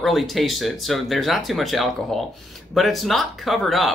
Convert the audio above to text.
Really taste it, so there's not too much alcohol, but it's not covered up.